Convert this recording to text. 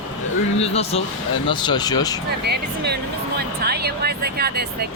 Ürününüz nasıl? Nasıl çalışıyor? Tabii bizim ürünümüz Monitay, yapay zeka destekli.